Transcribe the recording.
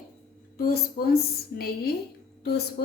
2 spoons నెయ్యి, 2 spoons.